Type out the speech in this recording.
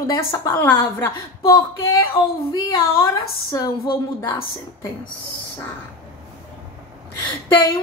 Dessa palavra, porque ouvi a oração, vou mudar a sentença. Tem